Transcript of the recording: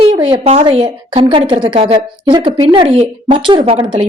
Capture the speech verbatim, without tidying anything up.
வண்டியுடைய பாதையை கண்காணிக்கிறதுக்காக இதற்கு பின்னாடியே மற்றொரு வாகனத்திலையும்.